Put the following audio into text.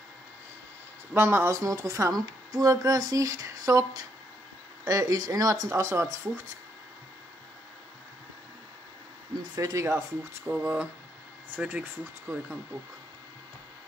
Wenn man aus Notruf Hamburger Sicht sagt, ist innerorts und außerorts 50. Und Feldweg auch 50, aber Feldweg 50 habe ich keinen Bock.